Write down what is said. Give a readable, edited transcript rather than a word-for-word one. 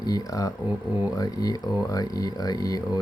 I, A, U, U, A, I, O, A, I, A, I, O.